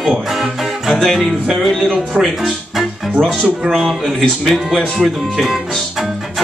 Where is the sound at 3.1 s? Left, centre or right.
Right.